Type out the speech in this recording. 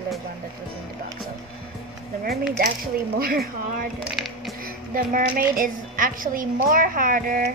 One that was in the box. So the mermaid's actually more harder. The mermaid is actually more harder.